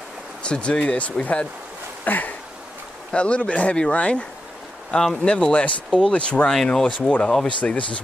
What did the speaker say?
to do this. We've had a little bit of heavy rain. Nevertheless, all this rain and all this water, obviously this is